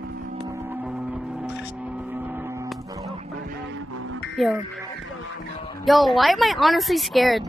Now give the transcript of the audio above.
Yo. Yo, why am I honestly scared?